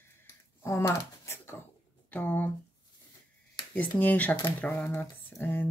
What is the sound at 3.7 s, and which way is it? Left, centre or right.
Speech, left.